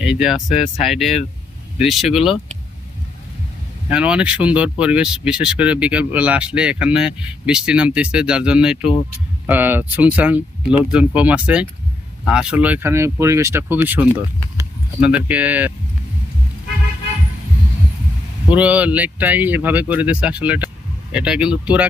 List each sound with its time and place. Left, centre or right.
0.0 s speech: centre
0.4 s speech: left
0.8 s speech: centre
3.8 s speech: centre
18.5 s speech: centre